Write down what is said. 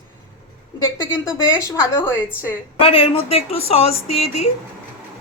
দেখতে কিন্তু বেশ ভালো হয়েছে। এবার এর মধ্যে একটু সস দিয়ে দিই।